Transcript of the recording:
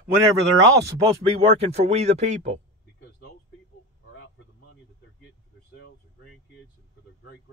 Whenever they're all supposed to be working for we the people. Because those people are out for the money that they're getting for themselves, their grandkids, and for their great.